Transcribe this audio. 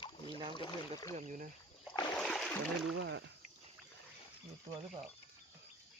มีน้ำกระเพื่อมกระเพื่อมอยู่นะ แต่ไม่รู้ว่า มีตัวหรือเปล่า